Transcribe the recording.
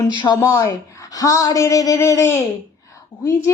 সময়, হা রে রে রে রে রে, ওই যে।